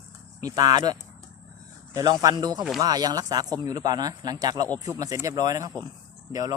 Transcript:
มีตาด้วย เดี๋ยวลองฟันดูครับผมว่ายังรักษาคมอยู่หรือเปล่านะ หลังจากเราอบชุบมาเสร็จเรียบร้อยนะครับผม เดี๋ยวลอง